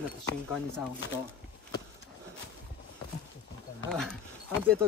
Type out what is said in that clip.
なった瞬間にさ、本当。半平。